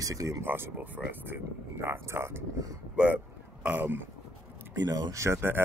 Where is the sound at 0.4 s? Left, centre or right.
Right.